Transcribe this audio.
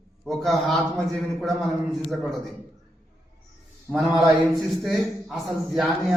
ఒక ఆత్మజీవిని కూడా మనం హింసించకూడదు. మనం అలా హింసిస్తే అసలు ధ్యాని.